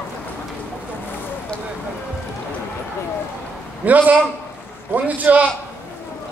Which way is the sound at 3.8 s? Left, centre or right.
Right.